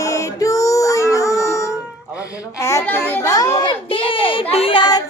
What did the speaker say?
To you. Happy birthday, dear.